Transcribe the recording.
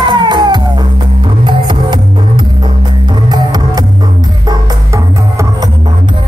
(no speech)